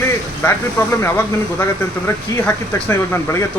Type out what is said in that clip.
Battery problem ಯಾವಾಗ ನಿಮಗೆ ಗೊತ್ತಾಗುತ್ತೆ ಅಂತಂದರೆ, ಕೀ ಹಾಕಿದ ತಕ್ಷಣ. ಇವಾಗ ನಾನು ಬೆಳಗ್ಗೆ.